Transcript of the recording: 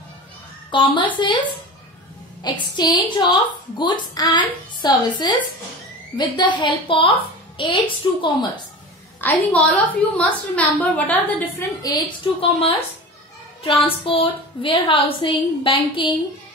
Commerce is exchange of goods and services with the help of aids to commerce. I think all of you must remember what are the different aids to commerce: transport, warehousing, banking,